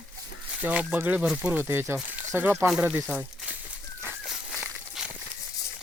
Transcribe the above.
तेव्हा बगळे भरपूर होते याच्यावर, सगळं पांढरं दिसावे.